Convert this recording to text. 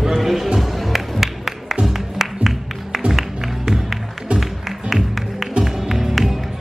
Congratulations.